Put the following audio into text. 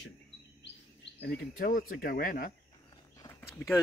And you can tell it's a goanna because